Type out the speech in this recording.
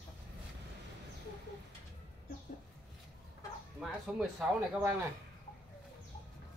Mã số 16 này các bác này.